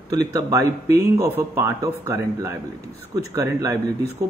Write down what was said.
तो लिखता by paying off a part of current liabilities, कुछ करंट लायबिलिटीज को।